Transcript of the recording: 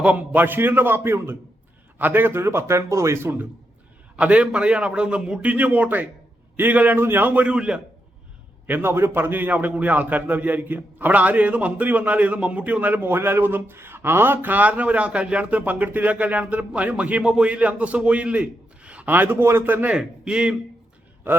അപ്പം ബഷീറിന്റെ വാപ്പയുണ്ട്, അദ്ദേഹത്തിന് ഒരു 19 വയസ്സുണ്ട്. അദ്ദേഹം പറയാണ്, അവിടെ നിന്ന് മുടിഞ്ഞു പോട്ടെ, ഈ കല്യാണത്തിന് ഞാൻ വരൂല്ല എന്ന് അവർ പറഞ്ഞു കഴിഞ്ഞാൽ അവിടെ കൂടി ആൾക്കാരെന്താ വിചാരിക്കുക? അവിടെ ആരും ഏത് മന്ത്രി വന്നാലും ഏത് മമ്മൂട്ടി വന്നാലും മോഹൻലാൽ വന്നും ആ കാരണം അവർ ആ കല്യാണത്തിന് പങ്കെടുത്തില്ല, ആ കല്യാണത്തിന് മഹിമ പോയില്ലേ, അന്തസ്സ് പോയില്ലേ? അതുപോലെ തന്നെ ഈ